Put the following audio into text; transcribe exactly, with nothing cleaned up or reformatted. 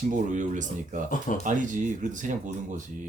신보를 위에 올렸으니까 아니지, 그래도 세 장 보는 거지.